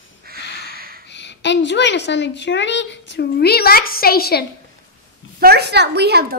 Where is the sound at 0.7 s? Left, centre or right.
Right.